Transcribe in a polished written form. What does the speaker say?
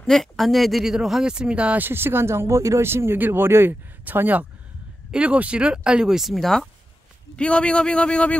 네, 안내해 드리도록 하겠습니다. 실시간 정보 1월 16일 월요일 저녁 7시를 알리고 있습니다. 빙어 빙어 빙어 빙어 빙어.